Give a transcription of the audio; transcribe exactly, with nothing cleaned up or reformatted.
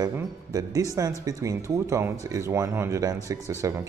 The distance between two towns is one hundred sixty-seven.